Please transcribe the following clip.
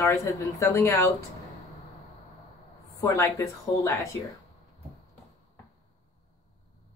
NARS has been selling out for like this whole last year.